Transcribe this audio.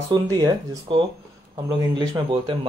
बासुंदी है, जिसको हम लोग इंग्लिश में बोलते हैं।